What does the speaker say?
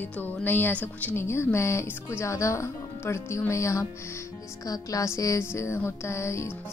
तो नहीं, ऐसा कुछ नहीं है, मैं इसको ज़्यादा पढ़ती हूँ। मैं यहाँ इसका क्लासेस होता है।